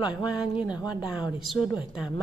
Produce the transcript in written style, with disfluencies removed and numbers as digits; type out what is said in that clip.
Loại hoa như là hoa đào để xua đuổi tà ma.